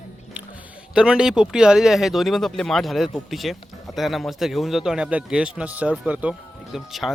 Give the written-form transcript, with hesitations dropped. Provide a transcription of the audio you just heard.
तर म्हणजे ही पोपटी झालेली आहे, दोन्ही पण आपले माठ झाले आहेत पोपटीचे. आता यांना मस्त घेऊन जातो आणि आपल्या गेस्टना सर्व करतो एकदम छान.